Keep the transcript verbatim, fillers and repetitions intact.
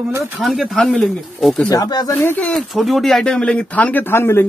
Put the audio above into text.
मिलेगा, थान के थान मिलेंगे। Okay sir. यहाँ पे ऐसा नहीं है कि छोटी छोटी आइटम मिलेंगी, थान के थान मिलेंगे।